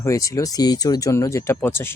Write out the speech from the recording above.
হয়েছিল সিএইচওর জন্য, যেটা 85।